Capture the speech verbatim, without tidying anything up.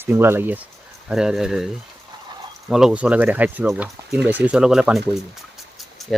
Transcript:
পিংগুলা লাগি আছে। আৰে আৰে আৰে আৰে, মই অলপ ওচৰলৈ গৈ দেখাই দিছোঁ ৰ'ব, কিন্তু বেছি ওচৰলৈ গ'লে পানী পৰিব। এয়া।